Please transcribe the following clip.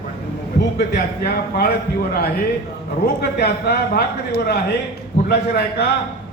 भूक त्याच्या पाळतीवर आहे, रोख त्याचा भाकरीवर आहे. कुठला शेर आहे का?